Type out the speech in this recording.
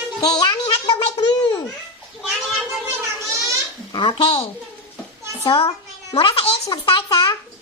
Okay, yummy hotdog my. Okay. So, mura sa H, mag-start sa.